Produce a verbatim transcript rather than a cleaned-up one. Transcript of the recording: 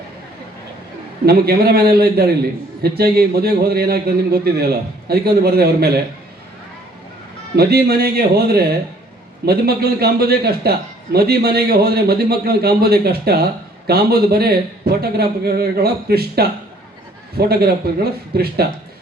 ನಮ್ಮ ಕ್ಯಾಮ್ರಾಮ್ಯಾನ್ ಎಲ್ಲ ಇದ್ದಾರೆ ಇಲ್ಲಿ. ಹೆಚ್ಚಾಗಿ ಮದುವೆಗೆ ಹೋದರೆ ಏನಾಗ್ತದೆ ನಿಮ್ಗೆ ಗೊತ್ತಿದೆಯಲ್ಲ, ಅದಕ್ಕೆ ಒಂದು ಬರದೆ ಅವ್ರ ಮೇಲೆ. ಮದಿ ಮನೆಗೆ ಹೋದರೆ ಮದುಮಕ್ಕಳನ್ನ ಕಾಂಬೋದೇ ಕಷ್ಟ. ಮದಿ ಮನೆಗೆ ಹೋದರೆ ಮದುಮಕ್ಕಳನ್ನ ಕಾಂಬೋದೇ ಕಷ್ಟ. ಕಾಂಬೋದು ಬರೇ ಫೋಟೋಗ್ರಾಫರ್ಗಳ ಪೃಷ್ಠ, ಫೋಟೋಗ್ರಾಫರ್ಗಳ ಪೃಷ್ಠ.